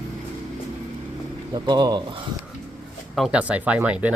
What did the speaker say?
แล้วก็ ต้องจัดสายไฟใหม่ด้วยนะ